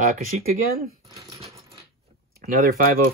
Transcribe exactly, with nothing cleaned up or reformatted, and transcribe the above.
Uh, Kashyyyk again. Another five oh